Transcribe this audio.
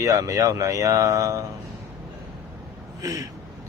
မရောက်နိုင်ရ။